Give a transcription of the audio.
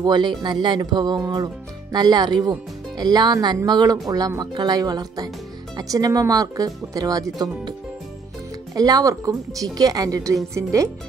ഇതുപോലെ നല്ല അനുഭവങ്ങളും നല്ല അറിവും എല്ലാ നന്മകളും ഉള്ള മക്കളായി വളർത്താൻ അച്ഛനമ്മമാർക്ക് ഉത്തരവാദിത്വമുണ്ട്. എല്ലാവർക്കും GK and ഡ്രീംസിന്റെ.